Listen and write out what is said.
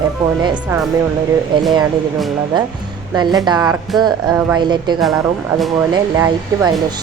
പോലെ സാമ്യമുള്ളൊരു ഇലയാണ് ഇതിനുള്ളത്. നല്ല ഡാർക്ക് വയലറ്റ് കളറും അതുപോലെ ലൈറ്റ് വയലറ്റ്.